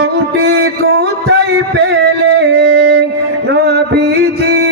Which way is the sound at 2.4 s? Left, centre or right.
Right.